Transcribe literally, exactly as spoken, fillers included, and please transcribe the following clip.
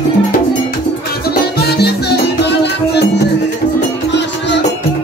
(no speech)